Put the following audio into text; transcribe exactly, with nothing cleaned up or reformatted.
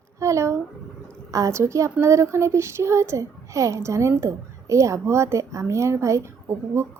Hello, আজও কি আপনাদের ওখানে বৃষ্টি হয়েছে? হ্যাঁ, জানেন তো, এই আবহাওয়াতে আমি আর ভাই উপভোগ।